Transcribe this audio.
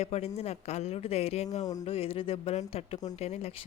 భయపడింది నక్క. అల్లుడూ ధైర్యంగా వుండు. ఎదురు దెబ్బలను తట్టుకుంటేనే లక్షణం.